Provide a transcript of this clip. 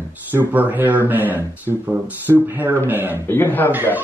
Super hair man. Super soup hair man. Are you gonna have that?